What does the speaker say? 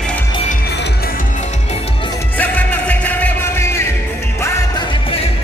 Seu preconceito é meu amigo, me mata de frente.